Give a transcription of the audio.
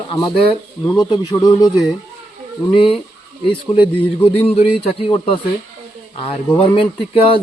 আমাদের মূলত বিষয়টা হলো যে উনি এই স্কুলে দীর্ঘদিন ধরেই চাকরি করতেছে, আর গভর্নমেন্ট থেকে।